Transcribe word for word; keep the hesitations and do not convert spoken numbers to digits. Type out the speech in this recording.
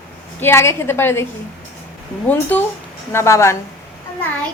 কে আগে খেতে পারে দেখি, বুন্তু না বাবান? না।